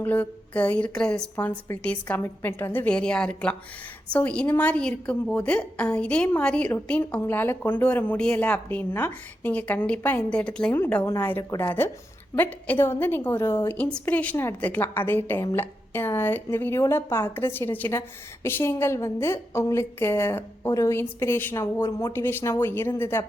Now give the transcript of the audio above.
உங்களுக்கு இருக்கிற responsibilities, commitment வந்து வேறையாக இருக்கலாம். ஸோ இந்த மாதிரி இருக்கும்போது இதே மாதிரி ரொட்டீன் உங்களால் கொண்டு வர முடியலை அப்படின்னா நீங்கள் கண்டிப்பாக எந்த இடத்துலையும் டவுன் ஆகிடக்கூடாது. பட் இதை வந்து நீங்கள் ஒரு இன்ஸ்பிரேஷனாக எடுத்துக்கலாம். அதே டைமில் இந்த வீடியோவில் பார்க்குற சின்ன சின்ன விஷயங்கள் வந்து உங்களுக்கு ஒரு இன்ஸ்பிரேஷனாகவோ ஒரு மோட்டிவேஷனாகவோ இருந்தது.